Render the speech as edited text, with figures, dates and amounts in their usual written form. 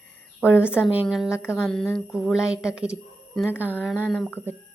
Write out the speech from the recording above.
ഒഴിവ് സമയങ്ങളിലൊക്കെ വന്ന് കൂളായിട്ടൊക്കെ ഇരുന്ന് കാണാൻ നമുക്ക് പറ്റും.